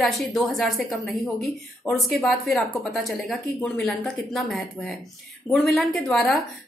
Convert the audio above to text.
राशि 2000 से कम नहीं होगी। और उसके बाद फिर आपको पता चलेगा कि गुण मिलान का कितना महत्व है। गुण मिलान के द्वारा।